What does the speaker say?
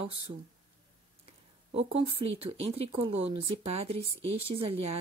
Ao sul. O conflito entre colonos e padres, estes aliados.